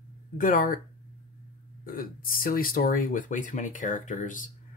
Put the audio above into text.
Good art, silly story with way too many characters.